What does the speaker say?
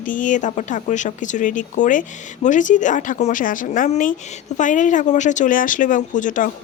দিয়ে তারপর ঠাকুরের সব কিছু রেডি করে বসেছি, আর ঠাকুরমশাই আসার নাম নেই। তো ফাইনালি ঠাকুরমশাই চলে আসলো এবং পুজোটা।